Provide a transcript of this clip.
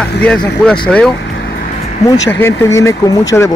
Día de San Judas Tadeo. Mucha gente viene con mucha devoción.